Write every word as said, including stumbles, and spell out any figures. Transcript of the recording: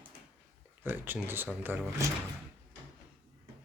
Və ikinci sanitar qovşağıdır.